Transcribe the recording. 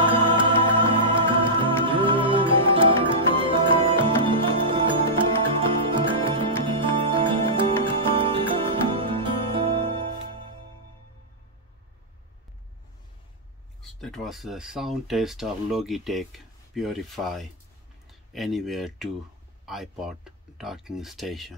So that was the sound test of Logitech Purify Anywhere 2 iPod docking station.